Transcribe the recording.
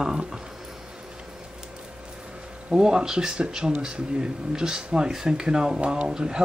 I won't actually stitch on this with you. I'm just like thinking out loud. It